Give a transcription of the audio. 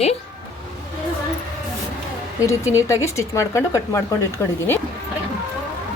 ಈ ರೀತಿ ನೀಟಾಗಿ ಸ್ಟಿಚ್ ಮಾಡ್ಕೊಂಡು ಕಟ್ ಮಾಡ್ಕೊಂಡು ಇಟ್ಕೊಂಡಿದ್ದೀನಿ.